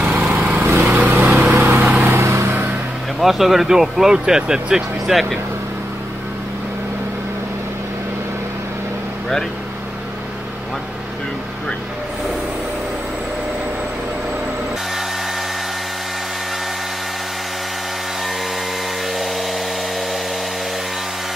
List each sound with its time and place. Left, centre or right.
0.0 s lawn mower: right
1.0 s vehicle: right
2.0 s vehicle: right
3.2 s speech: centre